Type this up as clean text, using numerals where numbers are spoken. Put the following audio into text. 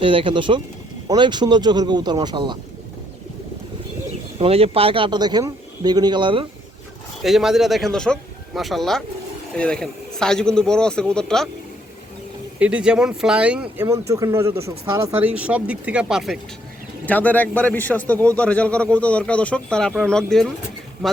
এই দেখেন দর্শক, অনেক সুন্দর চোখের কবুতর মাশাআল্লাহ। এবং এই যে পায়ের কালারটা দেখেন বেগুনি কালারের। এই যে মাদিরা দেখেন দর্শক মাশাআল্লাহ, এই যে দেখেন সাইজ কিন্তু বড় আছে কবুতরটা। এটি যেমন ফ্লাইং এমন চোখের নজর দর্শক, সারাসারি সব দিক থেকে পারফেক্ট। যাদের একবারে বিশ্বস্ত কবুতর, রেজাল্ট করা কবুতর দরকার দর্শক, তারা আপনারা নক দিন।